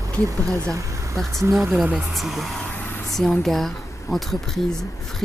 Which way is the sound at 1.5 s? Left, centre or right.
Centre.